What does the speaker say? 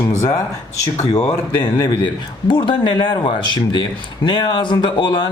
Çıkıyor denilebilir. Burada neler var şimdi? N ağzında olan